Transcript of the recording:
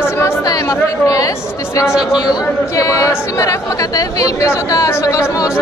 Είμαστε μαθήτριες της Τρίτης Λυκείου και σήμερα έχουμε κατέβει ελπίζοντας ο κόσμος.